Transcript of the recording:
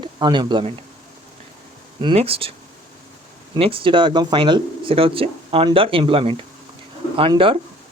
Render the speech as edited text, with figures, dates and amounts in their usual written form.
Unemployment. Next যেটা একদম final, সেটা হচ্ছে under employment. Under